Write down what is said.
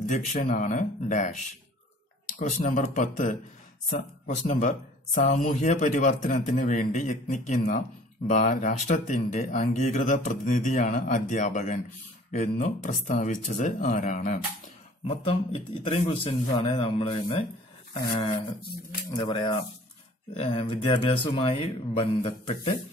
അധ്യക്ഷനാണ് dash. Question number 10. Question number, സാമൂഹ്യ പരിവർത്തനത്തിന് വേണ്ടി യത്നിക്കുന്ന രാഷ്ട്രത്തിന്റെ അംഗീകൃത പ്രതിനിധിയാണ് അധ്യാപകൻ എന്നു പ്രസ്താവിച്ചത് ആരാണ്? മൊത്തം ഇത്രയും ക്വസ്റ്റ്യൻസ് ആണ് നമ്മൾ ഇന്ന് എന്താ പറയാ വിദ്യാഭ്യാസവുമായി ബന്ധപ്പെട്ട്.